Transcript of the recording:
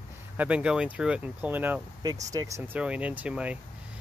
I've been going through it and pulling out big sticks and throwing into my